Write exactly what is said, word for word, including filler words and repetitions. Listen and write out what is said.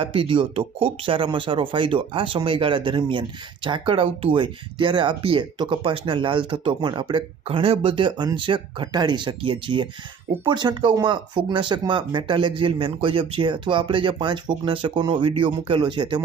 આપી દો તો ખૂબ સારામાં સારો ફાયદો આ સમયગાળા દરમિયાન ઝાકળ આવતું હોય ત્યારે આપીએ તો કપાસના લાલ થતો પણ આપણે ઘણે બધે અંશે ઘટાડી શકીએ છીએ. ઉપર છંટકાવમાં ફૂગનાશકમાં મેટાલેક્ઝિલ, મેન્કોજેબ છે અથવા આપણે જે પાંચ ફૂગનાશકોનો વિડીયો મૂકેલો છે તેમાં.